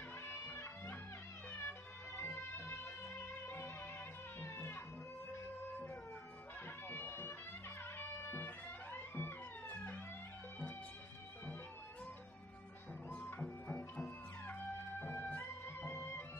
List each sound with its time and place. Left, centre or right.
0.5 s music: left
7.1 s music: left
8.9 s music: left
13.1 s music: left
15.3 s music: left